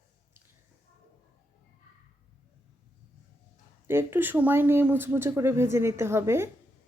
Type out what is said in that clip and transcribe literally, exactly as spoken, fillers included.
একটু সময় নিয়ে মুচমুচে করে ভেজে নিতে হবে।